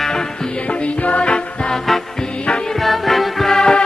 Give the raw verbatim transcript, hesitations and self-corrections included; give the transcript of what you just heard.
เกียรติยศศักดิ์ศรีระบือไกล